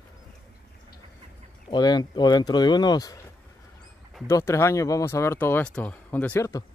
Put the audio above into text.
O dentro de unos 2, 3 años vamos a ver todo esto, un desierto.